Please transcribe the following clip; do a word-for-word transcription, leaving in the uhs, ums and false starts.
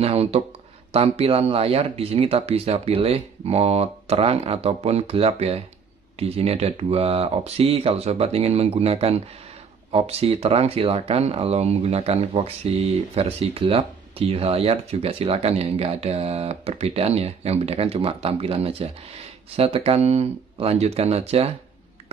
Nah, untuk tampilan layar di sini kita bisa pilih mau terang ataupun gelap ya. Di sini ada dua opsi. Kalau sobat ingin menggunakan opsi terang silakan, kalau menggunakan opsi versi gelap di layar juga silakan ya, nggak ada perbedaan ya, yang membedakan cuma tampilan aja. Saya tekan lanjutkan aja.